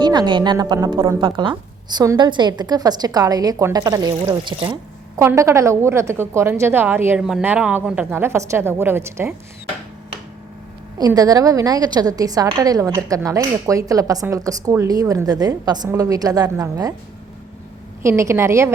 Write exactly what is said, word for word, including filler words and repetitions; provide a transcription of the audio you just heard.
நாங்கள் என்னென்ன பண்ண போகிறோம்னு பார்க்கலாம். சுண்டல் செய்கிறதுக்கு ஃபஸ்ட்டு காலையிலேயே கொண்டக்கடலையை ஊற வச்சுட்டேன். கொண்டக்கடலை ஊறுறதுக்கு குறைஞ்சது ஆறு ஏழு மணி நேரம் ஆகுன்றதுனால ஃபஸ்ட்டு அதை ஊற வச்சுட்டேன். இந்த தடவை விநாயகர் சதுர்த்தி சாட்டர்டேயில் வந்திருக்கிறதுனால இங்கே குவைத்தில் பசங்களுக்கு ஸ்கூல் லீவ் இருந்தது. பசங்களும் வீட்டில் தான் இருந்தாங்க. இன்றைக்கி நிறைய.